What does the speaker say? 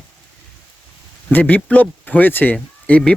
যে বিপ্লব হয়েছে, এই।